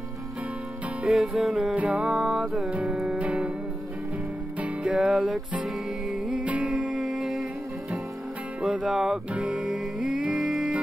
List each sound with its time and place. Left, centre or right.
1.0 s music: centre
2.7 s music: centre
4.6 s music: centre
8.5 s music: centre